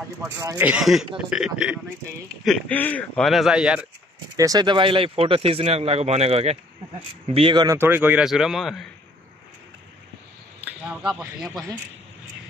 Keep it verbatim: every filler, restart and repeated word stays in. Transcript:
आगे बढ़ रहा है, इतना जल्दी शादी करना नहीं चाहिए। होइन साई यार, यसै तपाईँलाई फोटो खिच्नको लागि भनेको क्या, बिहे गर्न थोरै गइरहेको छु र म। यहाँ कहाँ बस्ने? यहाँ बस्ने।